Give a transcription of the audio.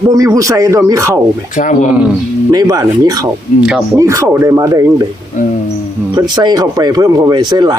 บ่มีผู้ใส่ต้องมีเข้าแหม ครับผม ในบ้านน่ะมีเข้า ครับผม มีเข้าได้มาได้จังได๋ เพิ่นใส่เข้าไปเพิ่มเข้าไปใส่หลา